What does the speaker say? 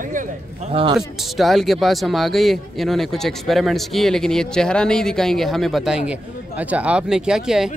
हाँ, स्टॉल के पास हम आ गए, इन्होंने कुछ एक्सपेरिमेंट्स किए, लेकिन ये चेहरा नहीं दिखाएंगे, हमें बताएंगे। अच्छा, आपने क्या किया है?